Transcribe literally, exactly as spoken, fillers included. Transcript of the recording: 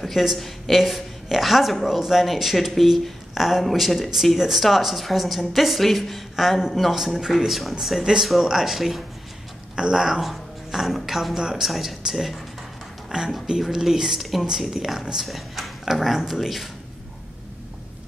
Because if it has a role, then it should be, um, we should see that starch is present in this leaf and not in the previous one. So this will actually allow um, carbon dioxide to um, be released into the atmosphere around the leaf.